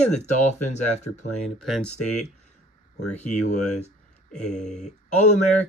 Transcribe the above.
And the Dolphins after playing at Penn State, where he was a All-American.